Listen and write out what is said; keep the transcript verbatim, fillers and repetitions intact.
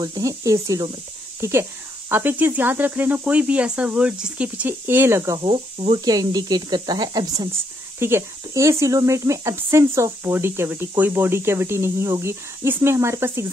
बोलते हैं एसिलोमेट। ठीक है, आप एक चीज याद रख लेना, कोई भी ऐसा वर्ड जिसके पीछे ए लगा हो वो क्या इंडिकेट करता है, एब्सेंस। ठीक है, तो एसिलोमेट में absence of body cavity, कोई बॉडी कैविटी नहीं होगी। इसमें हमारे पास।